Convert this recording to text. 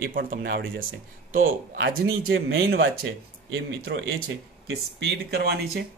એ પણ તમને આવડી જશે. તો આજની જે મેઇન વાત છે એ મિત્રો એ છે કે સ્પીડ કરવાની છે.